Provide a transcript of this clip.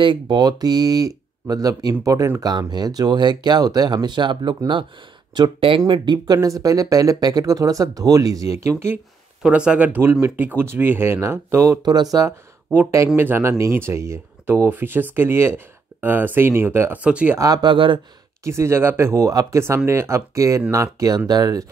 एक बहुत ही मतलब इम्पोर्टेंट काम है जो है, क्या होता है, हमेशा आप लोग ना जो टैंक में डिप करने से पहले पहले पैकेट को थोड़ा सा धो लीजिए, क्योंकि थोड़ा सा अगर धूल मिट्टी कुछ भी है ना तो थोड़ा सा वो टैंक में जाना नहीं चाहिए, तो वो फिशेस के लिए सही नहीं होता है। सोचिए आप अगर किसी जगह पे हो, आपके सामने आपके नाक के अंदर।